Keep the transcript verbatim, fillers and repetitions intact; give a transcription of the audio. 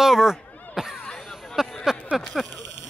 Over.